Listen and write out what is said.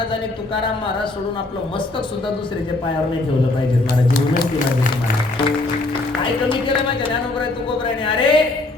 आणि तुकाराम महाराज सोडून आपलं मस्तक सुद्धा दुसऱ्याच्या पायावर नाही ठेवलं पाहिजे महाराज. विनंती माझी तुम्हाला. काय कमी केलं माझ्या ज्ञानोबाराय तुकोबरायने? अरे.